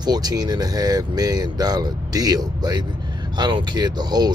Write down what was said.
$14.5 million deal, baby. I don't care if the whole